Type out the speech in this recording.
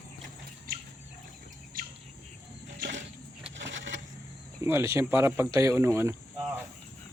Wala siya para pagtayo nung ano. Ah.